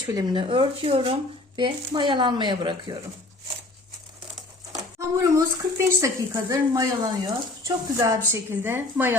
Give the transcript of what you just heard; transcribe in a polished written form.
Filmle örtüyorum ve mayalanmaya bırakıyorum. Hamurumuz 45 dakikadır mayalanıyor. Çok güzel bir şekilde mayalanıyor.